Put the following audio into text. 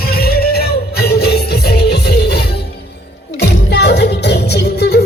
గంటావనికి చిందులు.